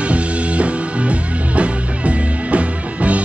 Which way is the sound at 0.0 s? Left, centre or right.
Right.